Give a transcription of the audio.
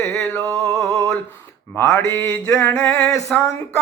લોલ. માડી જેણે શંકર.